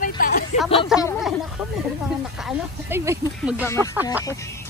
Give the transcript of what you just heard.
Tama-tama. Naku, meron mga nakaano. Ay, may magmamask na ako.